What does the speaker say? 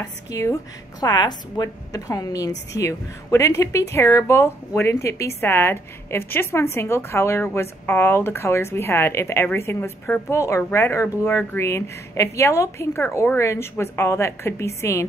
Ask you, class, what the poem means to you. Wouldn't it be terrible? Wouldn't it be sad if just one single color was all the colors we had? If everything was purple or red or blue or green? If yellow, pink, or orange was all that could be seen?